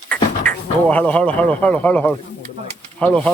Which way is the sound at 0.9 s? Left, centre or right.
Centre.